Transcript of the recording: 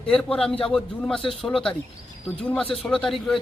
এরপর আমি যাব জুন মাসের 16 তারিখ। তো জুন মাসের 16 তারিখ রয়েছে।